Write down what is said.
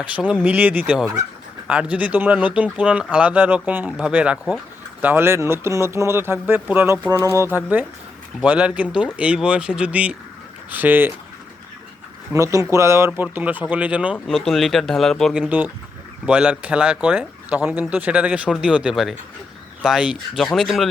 একসঙ্গে মিলিয়ে দিতে হবে। আর যদি তোমরা নতুন পুরান আলাদা রকমভাবে রাখো, তাহলে নতুন নতুন মতো থাকবে, পুরানো পুরানো মতো থাকবে। ব্রয়লার কিন্তু এই বয়সে যদি সে নতুন কুড়া দেওয়ার পর, তোমরা সকলেই জানো, নতুন লিটার ঢালার পর কিন্তু ব্রয়লার খেলা করে, তখন কিন্তু সেটা থেকে সর্দি হতে পারে। তাই যখনই তোমরা